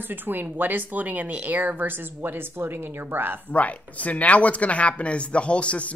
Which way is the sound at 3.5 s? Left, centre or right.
Left.